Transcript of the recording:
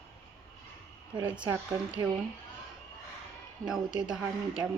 परत झाकण ठेवून 9 ते 10 मिनटामध्ये.